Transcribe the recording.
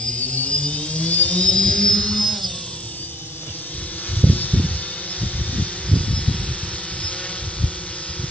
(no speech)